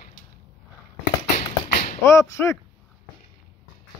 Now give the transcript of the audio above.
О, пшик!